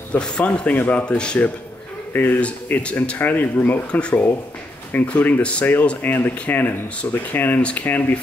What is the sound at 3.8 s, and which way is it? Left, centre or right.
Speech, centre.